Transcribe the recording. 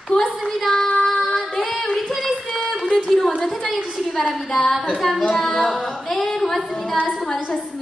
고맙습니다. 네, 우리 테니스 무대 뒤로 먼저 퇴장해 주시기 바랍니다. 감사합니다. 네, 고맙습니다. 수고 많으셨습니다.